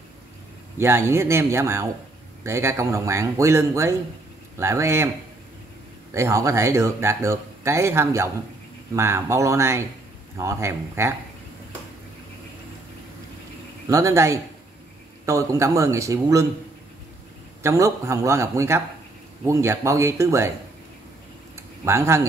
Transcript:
và những nickname giả mạo để cả cộng đồng mạng quay lưng lại với em, để họ có thể đạt được cái tham vọng mà bao lâu nay họ thèm khát. Nói đến đây, tôi cũng cảm ơn nghệ sĩ Vũ Luân. Trong lúc Hồng Loan gặp nguy cấp, quân giặc bao vây tứ bề, bản thân